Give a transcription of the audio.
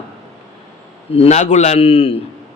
Nakulan.